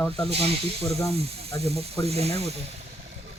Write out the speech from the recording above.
તાલુકાનું પીપર ગામ આજે મગફળી લઈને આવ્યો હતો.